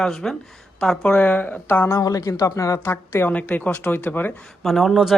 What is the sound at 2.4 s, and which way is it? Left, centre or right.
Speech, left.